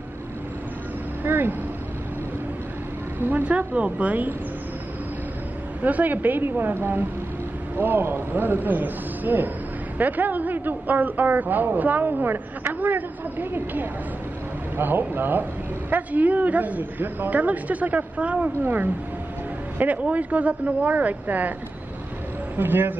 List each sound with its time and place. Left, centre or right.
1.2 s vehicle: right
3.2 s a man's voice: right
5.8 s a man's voice: right
6.4 s a woman's voice: right
22.6 s a woman's voice: right